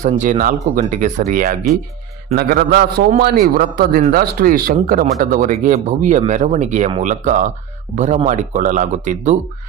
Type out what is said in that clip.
ಸಂಜೆ 4 ಗಂಟೆಗೆ ಸರಿಯಾಗಿ ನಗರದ ಸೋಮಾನಿ ವೃತ್ತದಿಂದ ಶ್ರೀ ಶಂಕರ ಮಠದವರೆಗೆ ಭವ್ಯ ಮೆರವಣಿಗೆಯ ಮೂಲಕ ಬರಮಾಡಿಕೊಳ್ಳಲಾಗುತ್ತಿದ್ದು.